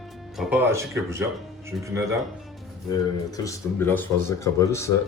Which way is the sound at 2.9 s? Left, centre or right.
Centre.